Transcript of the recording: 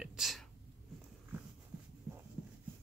It.